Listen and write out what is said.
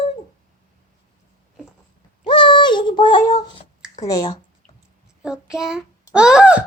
아, 여기 보여요? 그래요. 이렇게.